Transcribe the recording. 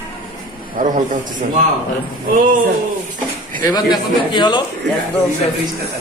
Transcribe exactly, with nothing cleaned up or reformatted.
আরো হালকা হচ্ছে স্যার। ও, এবার দেখো তো কি হলো। একদম।